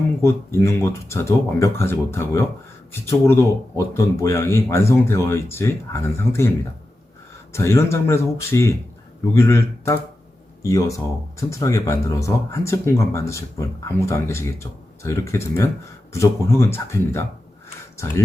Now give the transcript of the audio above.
곳 있는 것조차도 완벽하지 못하고요. 뒤쪽으로도 어떤 모양이 완성되어 있지 않은 상태입니다. 자, 이런 장면에서 혹시 여기를 딱 이어서 튼튼하게 만들어서 한 치 공간 만드실 분 아무도 안 계시겠죠. 자, 이렇게 두면 무조건 흑은 잡힙니다. 자,